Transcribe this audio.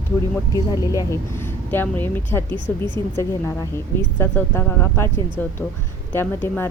थोडी मोठी झालेली आहे, त्यामुळे मी छाती 20 इंच घेणार आहे. 20चा चौथा भाग हा 5 इंच होतो. त्यामध्ये.